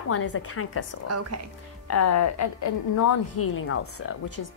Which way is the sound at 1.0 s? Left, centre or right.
Right.